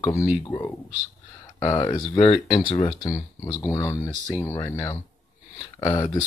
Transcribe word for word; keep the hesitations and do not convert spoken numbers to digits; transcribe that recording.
Of Negroes. Uh, it's very interesting what's going on in the scene right now. Uh, this